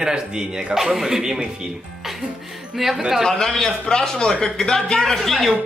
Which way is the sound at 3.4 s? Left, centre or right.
Centre.